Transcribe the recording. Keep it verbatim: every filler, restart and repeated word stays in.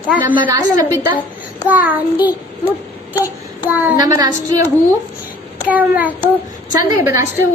ನಮ್ಮ ರಾಷ್ಟ್ರಪಿತ? ಗಾಂಧಿ ಮುತ್ತೆ. ನಮ್ಮ ರಾಷ್ಟ್ರೀಯ ಹೂವು? ಕಮಲು. ಚಂದ ರಾಷ್ಟ್ರೀಯ.